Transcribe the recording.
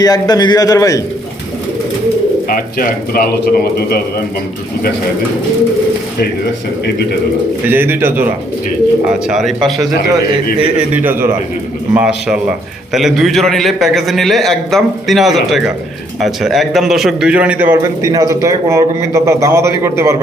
একদমই 2000 ভাই। আচ্ছা, একটু আলোচনার মাধ্যমে দেওয়া যাবে। আমি একটু দেখাই দিই। এই যে দেখছেন, এই দুইটা জোড়া। এই যে এই দুইটা জোড়া। জি। আচ্ছা, আর এই পাশে যেটা আর এই দুইটা জোড়া। এই দুইটা জোড়া। মাশাআল্লাহ। তাহলে দুই জোড়া নিলে, প্যাকেজে নিলে একদম 3000 টাকা। আচ্ছা, একদম দর্শক দুই জোড়া নিতে পারবেন 3000 টাকা, কোনো রকম কিন্তু আপনার দামাদামি করতে পারবেন।